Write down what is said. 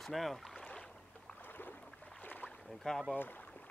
Now in Cabo.